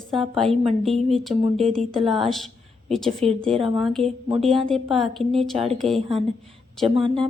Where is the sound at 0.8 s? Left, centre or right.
Centre.